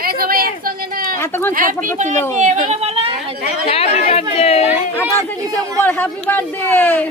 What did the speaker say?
সবাই একসঙ্গে না। এতক্ষণ সাপোর্ট করছিল। Happy birthday. 28শে December, happy birthday.